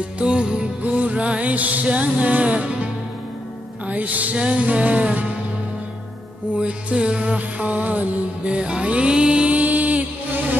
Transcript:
تهجر عشها عشها وترحل بعيد.